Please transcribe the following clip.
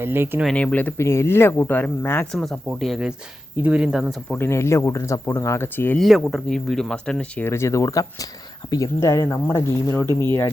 ബെല്ലൈക്കനും enable ചെയ്ത് പിന്നെ എല്ലാ കൂട്ടുകാരും മാക്സിമം സപ്പോർട്ട് ചെയ്യുക ഗൈസ്. ഇതുവരെയും തന്ന സപ്പോർട്ടിന് എല്ലാ കൂട്ടരും സപ്പോർട്ടും കാണൊക്കെ ചെയ്യുക. എല്ലാ കൂട്ടർക്കും ഈ വീഡിയോ മസ്റ്റ് തന്നെ ഷെയർ ചെയ്ത് കൊടുക്കാം. അപ്പോൾ എന്തായാലും നമ്മുടെ ഗെയിമിലോട്ടും ഈ